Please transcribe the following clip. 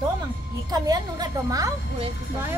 Toman. Y Camila nunca ha tomado. Vaya.